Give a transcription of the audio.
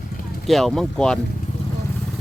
แก้วมังกร